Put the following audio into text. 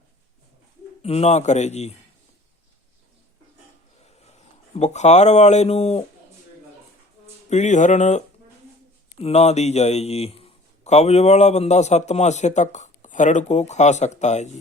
ना करे जी। बुखार वाले ਨੂੰ पीली हरड़ ना दी जाए जी। कब्ज वाला बंदा 7 मासे तक हरड़ को खा सकता है जी।